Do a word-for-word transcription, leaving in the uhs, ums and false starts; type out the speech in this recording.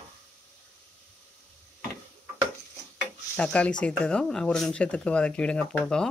தக்காளி சேர்த்ததும் ஒரு நிமிஷத்துக்கு வதக்கி விடுங்க, போதும்.